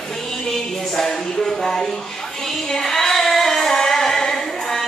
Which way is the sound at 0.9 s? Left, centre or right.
Centre.